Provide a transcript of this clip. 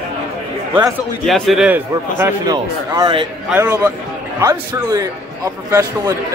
Well, that's what we do. Yes, it is. We're professionals. All right. I don't know about... I'm certainly a professional in